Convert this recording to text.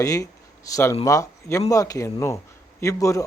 ತಾಯಿ ಸಲ್ಮಾ ಎಂಬಾಕೆಯನ್ನು ಇಬ್ಬರು.